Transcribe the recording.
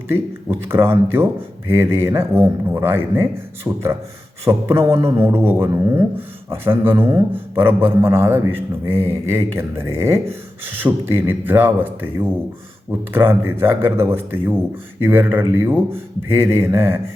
ಉತ್ಕ್ರಾಂತ್ಯೋ ಭೇದೇನ ಓಂ. 105ನೇ ಸೂತ್ರ. ಸ್ವಪ್ನವನ್ನು ನೋಡುವವನು ಅಸಂಗನೂ ಪರಬ್ರಹ್ಮನಾದ ವಿಷ್ಣುವೇ. ಏಕೆಂದರೆ ಸುಷುಪ್ತಿ ನಿದ್ರಾವಸ್ಥೆಯು, ಉತ್ಕ್ರಾಂತಿ ಜಾಗ್ರದವಸ್ಥೆಯು ಇವೆರಡರಲ್ಲಿಯೂ ಭೇದೇನ.